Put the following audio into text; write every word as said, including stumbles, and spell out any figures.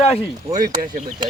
રાશી. હોય ભેંસે બચ્ચા.